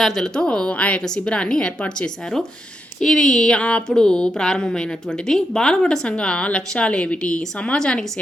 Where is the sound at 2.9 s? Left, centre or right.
Centre.